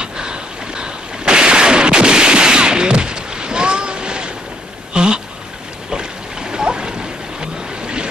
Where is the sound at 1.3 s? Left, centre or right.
Right.